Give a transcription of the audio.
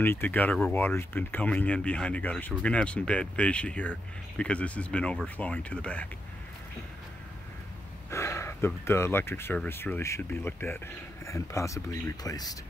Underneath the gutter where water's been coming in behind the gutter. So we're gonna have some bad fascia here because this has been overflowing to the back. The electric service really should be looked at and possibly replaced.